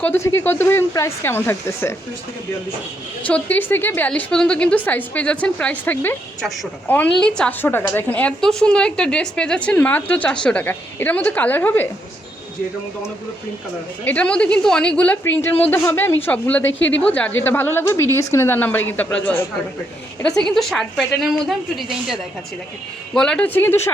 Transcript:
কত থেকে কত ভাই, প্রাইস কেমন থাকতেছে? 36 থেকে 42 পর্যন্ত। 36 থেকে 42 পর্যন্ত কিন্তু সাইজ পেয়ে যাচ্ছেন। প্রাইস থাকবে 400 টাকা। অনলি 400 টাকা। দেখেন, এত সুন্দর একটা ড্রেস পেয়ে যাচ্ছেন মাত্র 400 টাকা। এটার মধ্যে কালার হবে? যে এটার মধ্যে অনেকগুলো প্রিন্ট কালার আছে। এটার মধ্যে কিন্তু অনেকগুলো প্রিন্টের মধ্যে হবে। আমি সবগুলো দেখিয়ে দিব। যার যেটা ভালো লাগবে, ভিডিও স্ক্রিনে তার নাম্বারে কিন্তু আপনারা যোগাযোগ করবেন। এটা হচ্ছে কিন্তু শার্ট প্যাটার্নের মধ্যে। আমি একটু ডিজাইনটা দেখাচ্ছি। দেখেন, গলাটা হচ্ছে কিন্তু।